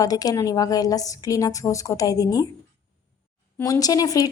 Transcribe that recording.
ಅದಕ್ಕೆ ನಾನು ಇವಾಗ ಎಲ್ಲ ಕ್ಲೀನಾಗಿ ಸೋಸ್ಕೋತಾ ಇದ್ದೀನಿ. ಮುಂಚೆನೇ ಫ್ರೀ.